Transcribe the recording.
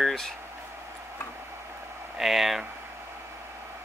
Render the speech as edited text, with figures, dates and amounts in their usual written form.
And.